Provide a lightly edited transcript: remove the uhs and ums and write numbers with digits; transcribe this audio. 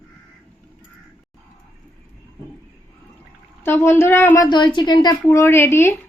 তো বন্ধুরা, আমার দই চিকেনটা পুরো রেডি।